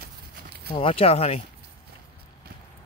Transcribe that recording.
Oh, watch out, honey.